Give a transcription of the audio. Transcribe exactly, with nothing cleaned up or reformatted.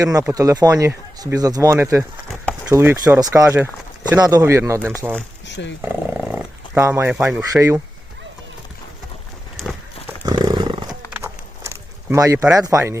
По телефоні собі задзвонити, чоловік все розкаже. Ціна договірна, одним словом. Шию. Та має файну шию. Має перед файний.